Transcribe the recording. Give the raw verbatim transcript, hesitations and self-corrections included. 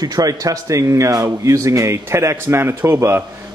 To try testing uh, using a TEDx Manitoba.